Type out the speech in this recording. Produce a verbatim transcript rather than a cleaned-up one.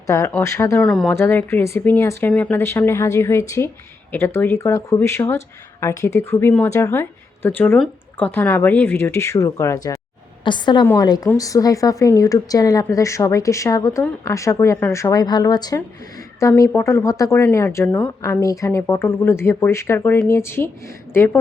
তার অসাধারণ ও মজাদার একটি রেসিপি নিয়ে আজকে আমি আপনাদের সামনে হাজির হয়েছি। এটা তৈরি করা খুবই সহজ আর খেতে খুবই মজার হয়। তো চলুন কথা না বাড়িয়ে ভিডিওটি শুরু করা যাক। আসসালামু আলাইকুম, সুহাইফা আফরিন ইউটিউব চ্যানেলে আপনাদের সবাইকে স্বাগতম। আশা করি আপনারা সবাই ভালো আছেন। তো আমি পটল ভর্তা করে নেওয়ার জন্য আমি এখানে পটলগুলো ধুয়ে পরিষ্কার করে নিয়েছি। তো এরপর